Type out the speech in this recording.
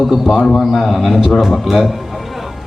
பாடுவான்னு நான் நினச்சி கூட பார்க்கல.